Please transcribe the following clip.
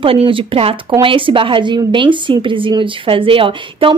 Paninho de prato com esse barradinho bem simplesinho de fazer, ó. Então,